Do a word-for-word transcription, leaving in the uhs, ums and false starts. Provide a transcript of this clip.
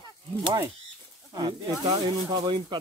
Vai. Ah, ele, tá, ele não tava indo.